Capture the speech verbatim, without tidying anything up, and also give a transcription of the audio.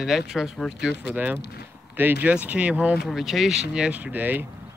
That truck works good for them. They just came home from vacation yesterday.